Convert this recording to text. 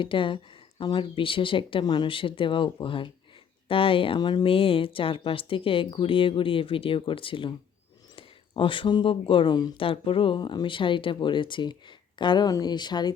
এটা আমার বিশেষ একটা মানুষের দেওয়া উপহার। তাই আমার মেয়ে চারপাশ থেকে ঘুরিয়ে ঘুরিয়ে ভিডিও করছিল। অসম্ভব গরম, তারপরও আমি শাড়িটা পরেছি, কারণ এই শাড়ি।